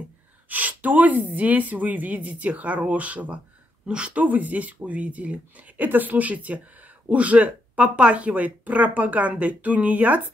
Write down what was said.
Что здесь вы видите хорошего? Ну, что вы здесь увидели? Это, слушайте, уже попахивает пропагандой тунеядства.